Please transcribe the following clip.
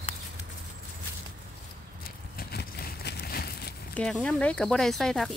แกงยามใดก็บ่ได้ใส่ผัก